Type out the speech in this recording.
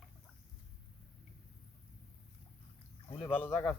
ফুলে ভালো জায়গা।